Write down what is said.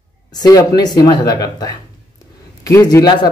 से अपनी सीमा साझा करता है? किस जिला से?